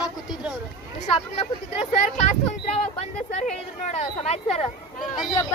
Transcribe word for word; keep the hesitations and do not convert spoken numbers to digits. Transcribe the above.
ಕೂತಿದ್ರು ಅವರು. Staff ಕೂತಿದ್ರ sir class ತಗೊಂಡಿದ್ರ. ಅವಾಗ ಬಂದ ಸರ್ ಹೇಳಿದ್ರು ನೋಡ, ಸಮಾಜ ಸರ್. ಅಂದ್ರ.